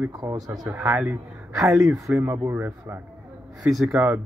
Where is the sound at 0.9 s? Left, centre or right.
Centre.